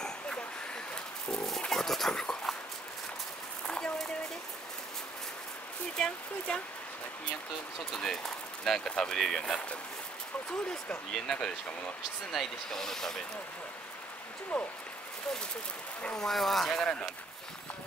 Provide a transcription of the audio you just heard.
おお、こうやって食べるか。ふーちゃんおいでおいで。ふーちゃん、ふーちゃん。最近やっと外でなんか食べれるようになったんで。あ、そうですか。家の中でしか物、室内でしか物食べない。うちもほとんど外で。お前は。立ち上がらんの。